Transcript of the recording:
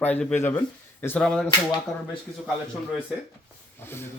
প্রাইজে পেয়ে যাবেন। এছাড়া আমাদের কাছে ওয়াকারের বেশ কিছু কালেকশন রয়েছে। আপনি।